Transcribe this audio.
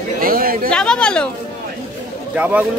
জাবা বলো। জাবাগুলো।